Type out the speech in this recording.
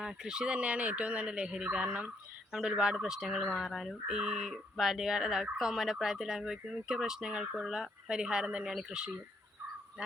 കൃഷി തന്നെയാണ് ഏറ്റവും നല്ല ലഹരി. കാരണം നമ്മുടെ ഒരുപാട് പ്രശ്നങ്ങൾ മാറാനും ഈ ബാല്യകാല, അല്ല, കൗമാരപ്രായത്തിൽ അനുഭവിക്കുന്ന മിക്ക പ്രശ്നങ്ങൾക്കുള്ള പരിഹാരം തന്നെയാണ് കൃഷിയും.